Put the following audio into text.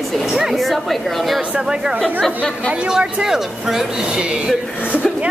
I'm a Subway girl now. You're a Subway girl. And you are too. The protege.